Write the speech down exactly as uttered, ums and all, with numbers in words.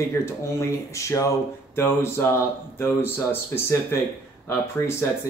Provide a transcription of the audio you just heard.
To only show those, uh, those uh, specific uh, presets that